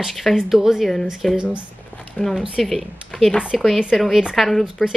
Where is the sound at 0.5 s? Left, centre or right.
Centre.